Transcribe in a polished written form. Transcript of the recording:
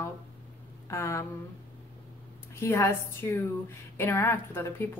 He has to interact with other people.